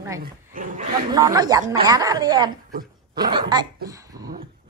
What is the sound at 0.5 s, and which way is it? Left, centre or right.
Dog, right.